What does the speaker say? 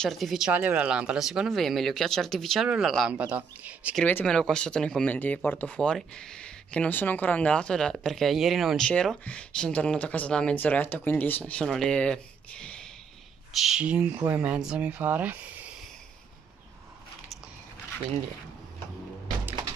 Artificiale o la lampada? Secondo voi è meglio chioccia artificiale o la lampada? Scrivetemelo qua sotto nei commenti, vi porto fuori, che non sono ancora andato perché ieri non c'ero, sono tornato a casa da mezz'oretta, quindi sono le 5:30 mi pare. Quindi.